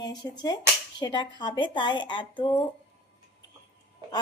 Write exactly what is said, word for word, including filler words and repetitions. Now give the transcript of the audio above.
এসেছে, সেটা খাবে, তাই এত।